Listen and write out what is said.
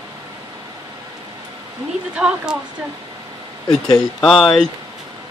You need to talk, Austin. Okay, hi.